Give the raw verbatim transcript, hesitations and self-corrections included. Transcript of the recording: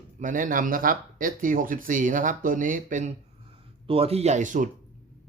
มาแนะนำนะครับ เอส ที หกสิบสี่ นะครับ ตัวนี้เป็น ตัวที่ใหญ่สุด